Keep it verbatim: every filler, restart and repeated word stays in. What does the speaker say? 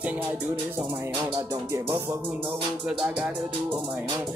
I do this on my own. I don't give a fuck who know who, cause I gotta do on my own.